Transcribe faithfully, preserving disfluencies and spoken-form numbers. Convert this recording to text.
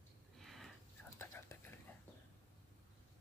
So, ang tagal-tagal niya.